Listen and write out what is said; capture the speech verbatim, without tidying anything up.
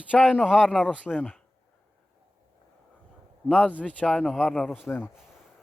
Надзвичайно гарна рослина. Надзвичайно гарна рослина.